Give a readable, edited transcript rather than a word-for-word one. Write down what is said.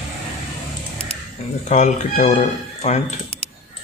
இந்த கால் கிட்ட ஒரு பாயிண்ட்.